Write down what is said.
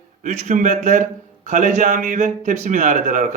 Üç Kümbetler, Kale Camii ve Tepsi Minare'dir arkadaşlar.